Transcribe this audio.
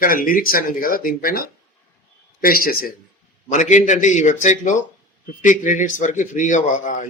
ఇక్కడ లిరిక్స్ అని ఉంది కదా, దీనిపైన పేస్ట్ చేసేయండి. మనకేంటంటే ఈ వెబ్సైట్లో 50 క్రెడిట్స్ వరకు ఫ్రీగా.